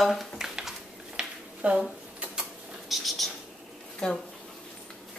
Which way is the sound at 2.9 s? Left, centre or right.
Centre.